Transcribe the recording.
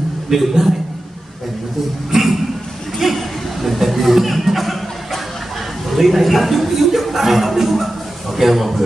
ดื่มได้ แบ่งมาสิ มันจะดีนะ เฮ้ยไหนครับยุบยุบยุบตายต้องดื่ม เอาแก้วมาเผื่อ